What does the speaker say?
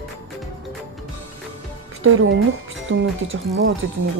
Бид хоёрын өмнөх бичлэгнүүдийг жоохон муу үзэж нэг.